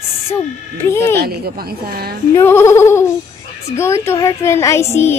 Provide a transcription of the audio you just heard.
So big. Tatali ko pang isa. No! It's going to hurt when I see.